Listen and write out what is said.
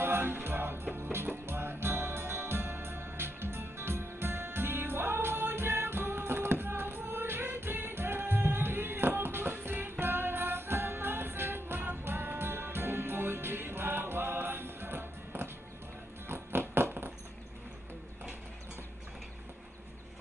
Ni wowe untegura buri gihe iyo mbuze imbaraga maze nkagwa. Umutima wanjye.